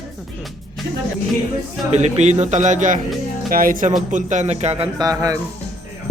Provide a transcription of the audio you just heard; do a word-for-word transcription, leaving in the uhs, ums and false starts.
Pilipino talaga. Kahit sa magpunta, nagkakantahan.